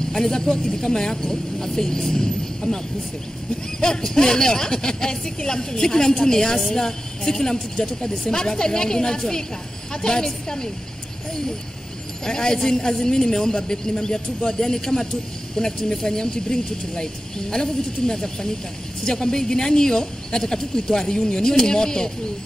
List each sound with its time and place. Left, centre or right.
0.2 s speech: left
3.8 s speech: centre
12.3 s speech: left